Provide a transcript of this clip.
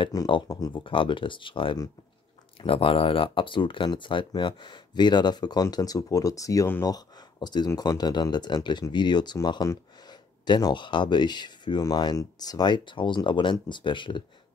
Und auch noch einen Vokabeltest schreiben. Da war leider absolut keine Zeit mehr, weder dafür Content zu produzieren, noch aus diesem Content dann letztendlich ein Video zu machen. Dennoch habe ich für mein 2000 Abonnenten-Special